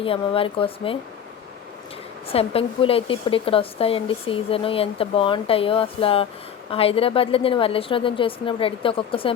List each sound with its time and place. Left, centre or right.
0.0 s speech: left
2.3 s speech: left